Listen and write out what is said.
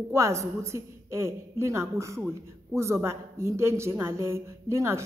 Ukwazi ukuthi lingakuhluli, kuzoba into enjengaleyo.